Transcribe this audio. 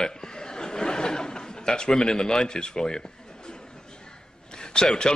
That's women in the 90s for you. So, tell